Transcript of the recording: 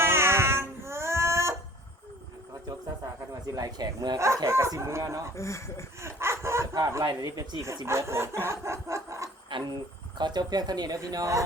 ง ก็จบซะสากันว่าสิไล่แขกเมื่อแขกก็สิเมื่อเนาะ สภาพไล่เลยเป๊ปซี่ก็สิเบิดเลย อันขอจบเพียงเท่านี้นะพี่น้อง